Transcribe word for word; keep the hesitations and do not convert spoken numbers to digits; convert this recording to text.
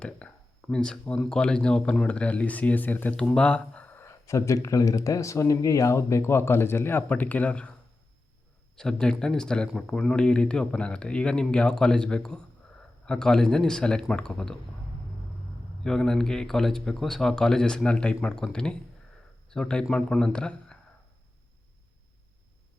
Means ಒಂದು ಕಾಲೇಜ್ನ open ಮಾಡಿದ್ರೆ ಅಲ್ಲಿ ಸಿ ಎಸ್ ಇರುತ್ತೆ, ತುಂಬ ಸಬ್ಜೆಕ್ಟ್ಗಳಿರುತ್ತೆ. ಸೊ ನಿಮಗೆ ಯಾವ್ದು ಬೇಕೋ ಆ ಕಾಲೇಜಲ್ಲಿ ಆ ಪರ್ಟಿಕ್ಯುಲರ್ ಸಬ್ಜೆಕ್ಟ್ನ ನೀವು ಸೆಲೆಕ್ಟ್ ಮಾಡ್ಕೊಂಡು ನೋಡಿ, ಈ ರೀತಿ ಓಪನ್ ಆಗುತ್ತೆ. ಈಗ ನಿಮ್ಗೆ ಯಾವ ಕಾಲೇಜ್ ಬೇಕು ಆ ಕಾಲೇಜನ್ನ ನೀವು ಸೆಲೆಕ್ಟ್ ಮಾಡ್ಕೋಬೋದು. ಇವಾಗ ನನಗೆ ಈ ಕಾಲೇಜ್ ಬೇಕು, ಸೊ ಆ ಕಾಲೇಜ್ ಹೆಸರನ್ನ ಟೈಪ್ ಮಾಡ್ಕೊತೀನಿ. ಸೊ ಟೈಪ್ ಮಾಡ್ಕೊಂಡ ನಂತರ.